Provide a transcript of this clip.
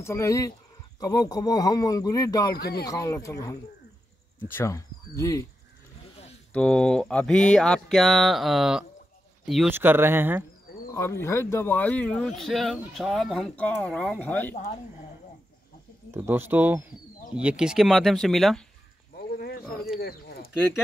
रही, कबो कबो हम अंगुली डाल के निकालत रहन। अच्छा। जी। तो अभी आप क्या यूज कर रहे हैं? अब यह दवाई यूज से साहब हमका आराम है। तो दोस्तों, ये किसके माध्यम से मिला? के।